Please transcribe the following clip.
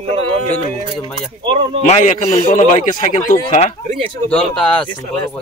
Bini mung khe maya. Maya khe nwng bono bai khe cycle tubkha? Dol ta chwng borok bai.